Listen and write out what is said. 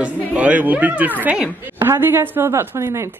I will be different. Same. How do you guys feel about 2019?